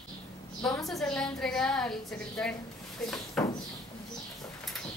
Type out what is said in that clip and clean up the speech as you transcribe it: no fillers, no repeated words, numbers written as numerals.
Vamos a hacer la entrega al secretario. Sí.